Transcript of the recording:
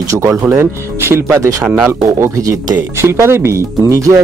যুগল হলেন শিল্পা দে সান্যাল ও অভিজিৎ দে। শিল্পা দেবী নিজে।